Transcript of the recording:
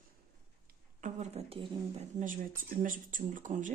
أول ربع ديالي من بعد ما جبتو من ال congé.